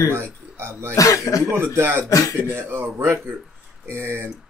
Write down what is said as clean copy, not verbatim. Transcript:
I like it. And we're going to dive deep in that record. And